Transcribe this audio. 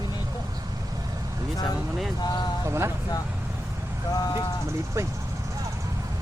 Sige, sama mo na yan. Sama na? Hindi, maliit pa eh.